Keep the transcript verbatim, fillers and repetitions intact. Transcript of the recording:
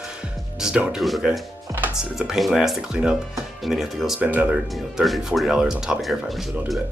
Just don't do it, okay? It's, it's a pain in the ass to clean up, and then you have to go spend another, you know, thirty to forty dollars on Toppik hair fiber, so don't do that.